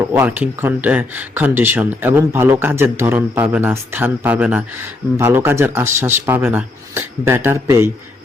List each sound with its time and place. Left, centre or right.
0.1 s speech: centre